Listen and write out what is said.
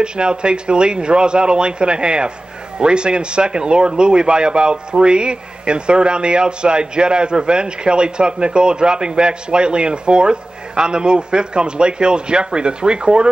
Now takes the lead and draws out a length and a half. Racing in second, Lord Louie by about 3. In third on the outside, Jedi's Revenge. Kelly Tuck Nicole dropping back slightly in fourth. On the move fifth comes Lake Hills Jeffrey. The three-quarter.